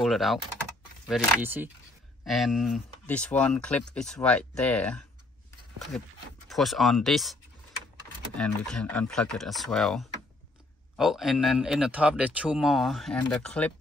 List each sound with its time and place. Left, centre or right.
0.0 s speech: centre
6.5 s speech: centre
8.4 s speech: centre